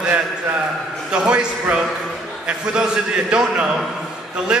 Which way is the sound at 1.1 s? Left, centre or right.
Centre.